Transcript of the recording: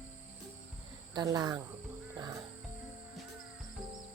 ด้านล่างนะคะ